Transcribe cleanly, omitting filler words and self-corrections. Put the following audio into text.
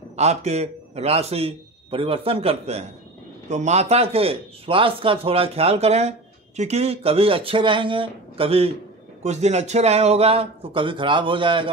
आपके राशि परिवर्तन करते हैं। तो माता के स्वास्थ्य का थोड़ा ख्याल करें, क्योंकि कभी अच्छे रहेंगे, कभी कुछ दिन अच्छे रहे होगा तो कभी ख़राब हो जाएगा।